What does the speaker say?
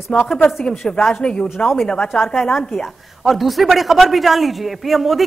इस मौके पर सीएम शिवराज ने योजनाओं में नवाचार का ऐलान किया। और दूसरी बड़ी खबर भी जान लीजिए, पीएम मोदी।